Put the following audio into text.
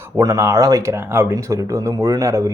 உன்னை நான் அழ வைக்கிறேன் அப்படின்னு சொல்லிட்டு வந்து முழு நேர.